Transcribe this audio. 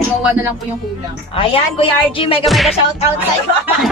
Gawa na lang po yung kulang. Ayan, Kuya RG, mega mega shout out sa'yo.